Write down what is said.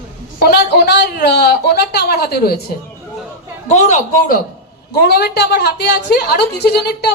ওনারটা আমার হাতে রয়েছে। গৌরবেরটা আমার হাতে আছে, আরো কিছু জনেরটা।